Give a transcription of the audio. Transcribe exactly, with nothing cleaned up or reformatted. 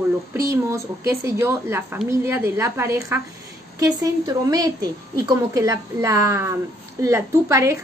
los primos o qué sé yo, la familia de la pareja que se entromete y como que la, la, la, tu pareja.